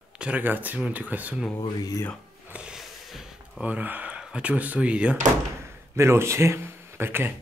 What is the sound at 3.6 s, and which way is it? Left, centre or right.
Speech, right.